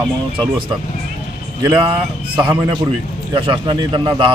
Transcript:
कामं चालू असतात. गेल्या 6 महिन्यापूर्वी या शासनाने त्यांना 10